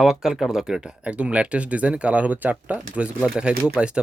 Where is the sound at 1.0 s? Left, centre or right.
Right.